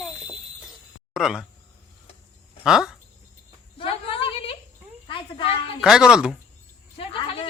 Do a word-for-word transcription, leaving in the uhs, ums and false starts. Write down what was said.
करू हा? कायच काय? काय कराल तू? अगं.